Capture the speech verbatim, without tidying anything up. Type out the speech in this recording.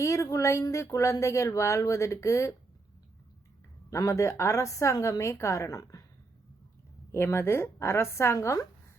சீர்குலைந்து குழந்தைகள் வாழ்வதற்கு நமது அரசாங்கமே காரணம். எமது அரசாங்கம்.